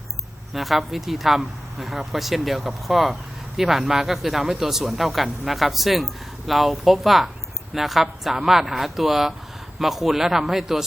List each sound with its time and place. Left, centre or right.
0.5 s speech: centre